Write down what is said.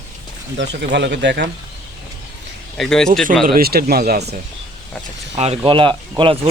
দর্শককে ভালো করে দেখান। একদম খুব সুন্দর স্টেট মাজা আছে। আচ্ছা আচ্ছা। আর গলা গলা।